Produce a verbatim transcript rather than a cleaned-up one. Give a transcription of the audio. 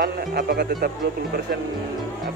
Apakah tetap dua puluh persen?